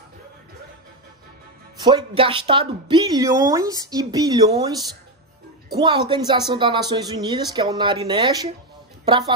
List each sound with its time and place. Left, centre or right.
1.8 s a woman's voice: centre